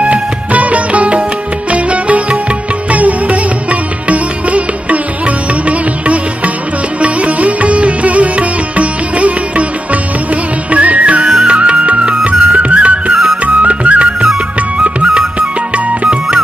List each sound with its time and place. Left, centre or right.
0.0 s music: right
7.0 s sitar: right
10.7 s music: right
13.6 s flute: right